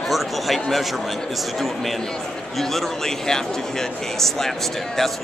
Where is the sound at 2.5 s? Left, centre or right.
Centre.